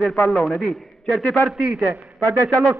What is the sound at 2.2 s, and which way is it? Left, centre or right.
Speech, right.